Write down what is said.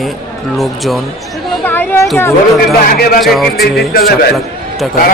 লোকজন। তো গরুটার দাম চাওয়া হচ্ছে 7 লাখ টাকা।